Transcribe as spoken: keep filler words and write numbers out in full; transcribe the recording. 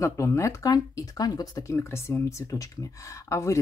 Однотонная ткань и ткань вот с такими красивыми цветочками. А вырез